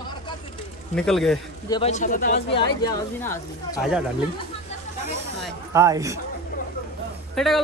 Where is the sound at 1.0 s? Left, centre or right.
Centre.